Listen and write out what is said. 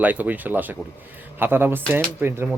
Like হবে ইনশাল্লাহ আশা করি। হাতার আবার সেম প্রিন্টের মধ্যে।